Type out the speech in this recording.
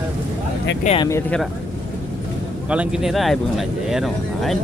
ठ्याक्कै हामी यतिखेर कलङ्कीनिर आइपुग्नु लाग्छ, हेरौँ है।